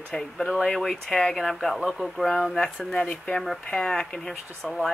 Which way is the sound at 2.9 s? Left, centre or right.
Left.